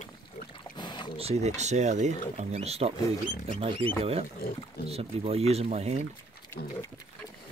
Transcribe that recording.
See that sow there? I'm going to stop her and make her go out simply by using my hand.